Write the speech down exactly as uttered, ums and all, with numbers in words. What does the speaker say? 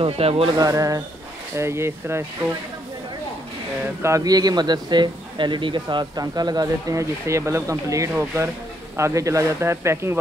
होता है वो लगा रहा है। ये इस तरह इसको काविये की मदद से एलईडी के साथ टांका लगा देते हैं, जिससे ये बल्ब कंप्लीट होकर आगे चला जाता है। पैकिंग।